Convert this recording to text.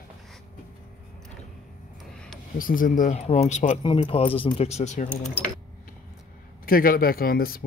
This one's in the wrong spot. Let me pause this and fix this here. Hold on. Okay, I got it back on. This